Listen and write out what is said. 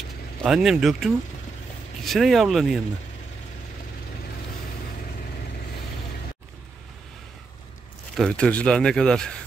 Annem döktü mü? Gitsene yavruların yanına. Tabii tırcılar ne kadar